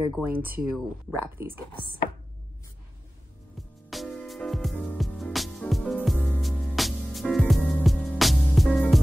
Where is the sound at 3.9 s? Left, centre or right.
Centre.